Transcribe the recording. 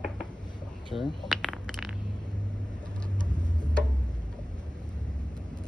Okay.